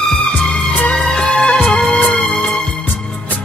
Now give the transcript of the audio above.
(no speech)